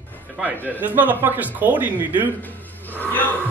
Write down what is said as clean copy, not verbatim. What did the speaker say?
They probably did it. This motherfucker's quoting me, dude. Yo.